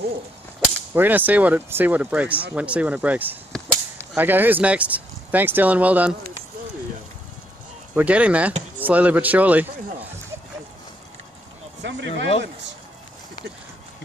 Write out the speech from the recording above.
We're gonna see what it breaks. See when it breaks. Okay, who's next? Thanks, Dylan. Well done. We're getting there, slowly but surely. Somebody violent.